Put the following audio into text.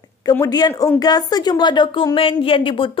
Kemudian unggah sejumlah dokumen yang dibutuhkan.